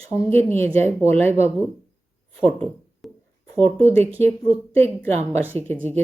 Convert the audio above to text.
সঙ্গে নিয়ে যায় বলাইবাবুর ফটো। ফটো দেখিয়ে প্রত্যেক গ্রামবাসীকে জিজ্ঞেস।